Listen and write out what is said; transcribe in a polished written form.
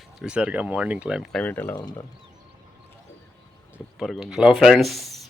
చూసారుగా morning climate ఎలా ఉందో, సూపర్గా ఉంది. Hello friends.